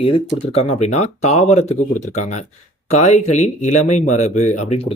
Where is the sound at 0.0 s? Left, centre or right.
Left.